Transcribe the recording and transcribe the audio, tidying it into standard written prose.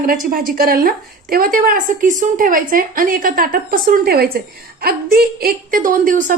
डांगराची भाजी कराल ना तेव्हा तेव्हा असं किसून ठेवायचंय आणि एका ताटात पसरून ठेवायचंय. अगदी 1 ते 2 दिवसात.